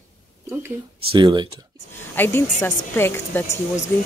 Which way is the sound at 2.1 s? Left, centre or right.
Centre.